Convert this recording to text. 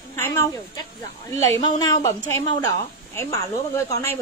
Hai màu. Kiểu chất giỏi. Lấy màu nào bấm cho em màu đỏ. Em bảo luôn mọi người con này.